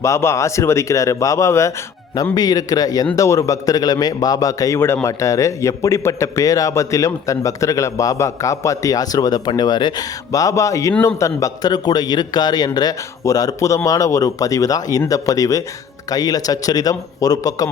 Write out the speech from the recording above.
பாபா ஆசீர்வதிக்கிறாரு. பாபாவை நம்பி இருக்கிற எந்த ஒரு பக்தர்களுமே பாபா கைவிட மாட்டார். எப்படிப்பட்ட பேராபத்திலும் தன் பக்தர்களை பாபா காப்பாற்றி ஆசீர்வாதம் பண்ணுவார். பாபா இன்னும் தன் பக்தர் கூட இருக்கார் என்ற ஒரு அற்புதமான ஒரு பதிவு தான் இந்த பதிவு. கையில் சச்சரிதம், ஒரு பக்கம்.